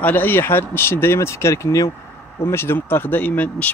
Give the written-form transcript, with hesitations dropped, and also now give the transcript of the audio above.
Ɛla ayyi ḥal, neccin dayman ntfekkar kenniw, u mamec d awem-qqareɣ dayman, necc.